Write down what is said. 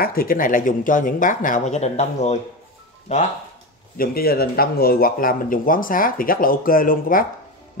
Thì cái này là dùng cho những bác nào mà gia đình đông người. Đó, dùng cho gia đình đông người hoặc là mình dùng quán xá thì rất là ok luôn các bác.